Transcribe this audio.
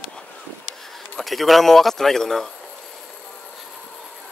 まあ、結局何も分かってないけどな。